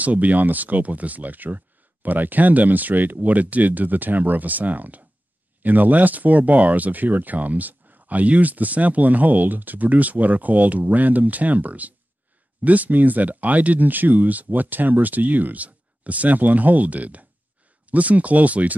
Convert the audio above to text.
Also beyond the scope of this lecture, but I can demonstrate what it did to the timbre of a sound. In the last four bars of Here It Comes, I used the sample and hold to produce what are called random timbres. This means that I didn't choose what timbres to use, the sample and hold did. Listen closely to